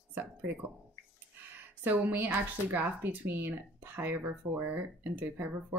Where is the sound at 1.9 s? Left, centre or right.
Right.